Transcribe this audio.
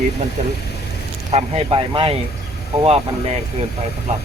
มันจะ ทำให้ใบไหม้เพราะว่ามันแรงเกินไปสำหรับ